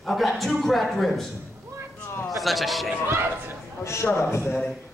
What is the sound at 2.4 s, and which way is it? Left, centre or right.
Speech, centre.